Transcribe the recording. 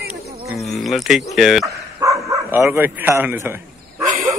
ठीक है, और कोई काम नहीं तुम्हें।